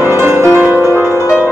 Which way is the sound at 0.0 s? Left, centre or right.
Right.